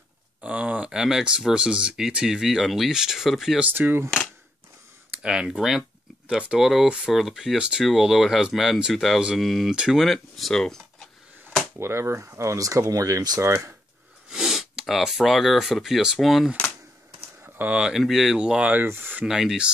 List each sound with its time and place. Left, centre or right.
0.4 s speech: centre
3.7 s speech: right
5.2 s speech: centre
10.0 s speech: centre
11.8 s speech: right
13.4 s speech: right
14.3 s speech: centre
17.4 s typing: right
17.7 s speech: centre
18.4 s speech: centre
18.7 s speech: right
19.2 s speech: centre